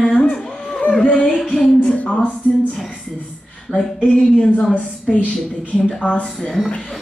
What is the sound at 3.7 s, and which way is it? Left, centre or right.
A woman's voice, left.